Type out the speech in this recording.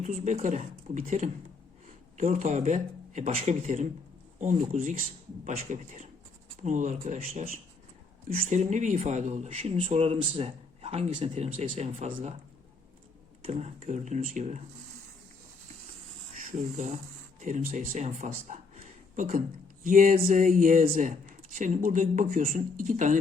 30b kare. Bu bir terim. 4ab başka bir terim. 19x başka bir terim. Bu ne oldu arkadaşlar? 3 terimli bir ifade oldu. Şimdi sorarım size. Hangisinin terim sayısı en fazla? Değil mi? Gördüğünüz gibi. Şurada terim sayısı en fazla. Bakın, y, z, y, z. Şimdi burada bakıyorsun iki tane.